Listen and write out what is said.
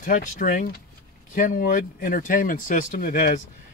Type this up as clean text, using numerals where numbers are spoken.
Touchstring Kenwood entertainment system that has